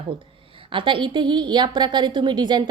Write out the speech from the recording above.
आहोत. आता इथेही या प्रकारे तुम्ही डिझाईन.